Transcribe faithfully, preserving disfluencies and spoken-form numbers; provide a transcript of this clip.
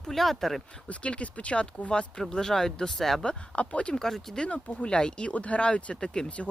Маніпулятори, оскільки спочатку вас приближають до себе, а потім кажуть: "Іди но погуляй", і от граються таким. Сьогодні.